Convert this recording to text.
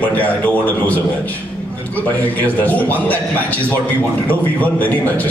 But I don't want to lose a match. But I guess that's Who won that match is what we want to know. No, we won many matches.